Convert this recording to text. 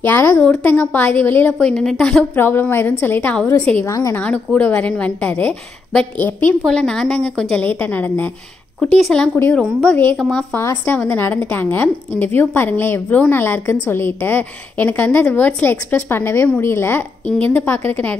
யாராவது ஒருத்தங்க பாதி வெளியில் போய் நின்றுட்டாலும் ப்ராப்ளம் ஆயிரும்னு சொல்லிட்டு அவரும் சரி வாங்க நானும் கூட வரேன்னு வந்துட்டார். பட் எப்பயும் போல் நான் தாங்க கொஞ்சம் லேட்டாக நடந்தேன். குட்டீஸ் எல்லாம் கூடயும் ரொம்ப வேகமாக ஃபாஸ்ட்டாக வந்து நடந்துட்டாங்க. இந்த வியூ பாருங்களேன் எவ்வளோ நல்லா இருக்குன்னு சொல்லிட்டு எனக்கு வந்து அது வேர்ட்ஸில் எக்ஸ்ப்ரெஸ் பண்ணவே முடியல. இங்கேருந்து பார்க்குறதுக்கு.